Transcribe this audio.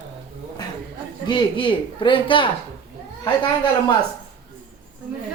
Gi, gi, Priyanka, हाय कहाँ गेला mask?